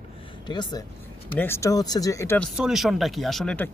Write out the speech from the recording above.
ঠিক আছে? নেক্সটটা হচ্ছে যে এটার সলিউশনটা কি, আসলে এটা।